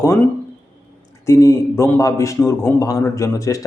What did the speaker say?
তখন তিনি ব্রহ্মা বিষ্ণুর ঘুম ভাঙানোর জন্য চেষ্টা।